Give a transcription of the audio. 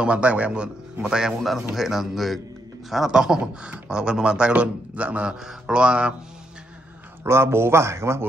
Bàn tay của em luôn, bàn tay em cũng đã là thuộc hệ là người khá là to và gần bằng bàn tay luôn, dạng là loa bố vải các bác.